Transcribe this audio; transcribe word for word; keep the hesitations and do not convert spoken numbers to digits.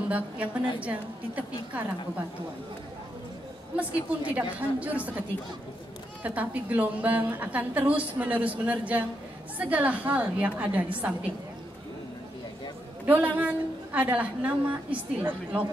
Ombak yang menerjang di tepi karang bebatuan. Meskipun tidak hancur seketika, tetapi gelombang akan terus-menerus menerjang segala hal yang ada di sampingnya. Dolangan adalah nama istilah lokal.